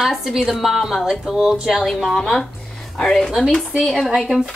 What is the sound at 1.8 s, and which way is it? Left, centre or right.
Speech, centre.